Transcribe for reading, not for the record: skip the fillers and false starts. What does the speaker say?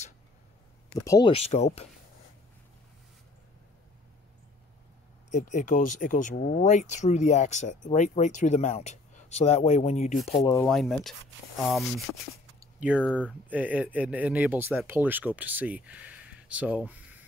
The Polarscope, it goes right through the axis, right through the mount. So that way, when you do polar alignment, it enables that polar scope to see. So.